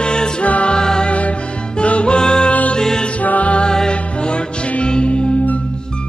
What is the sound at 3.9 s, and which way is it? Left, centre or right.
Music, left.